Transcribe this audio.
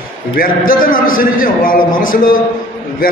వ్యర్థతను అనుసరించి వాళ్ళ మనసులో.